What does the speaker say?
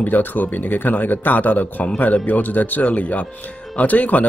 比较特别，你可以看到一个大大的狂派的标志在这里啊。这一款呢。